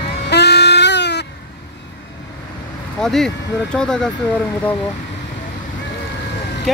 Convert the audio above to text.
आदि ज़रा 14 अगस्त के बारे में बताओ।